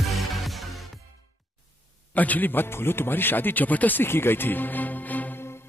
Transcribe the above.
अंजलि मत भूलो, तुम्हारी शादी जबरदस्ती की गई थी।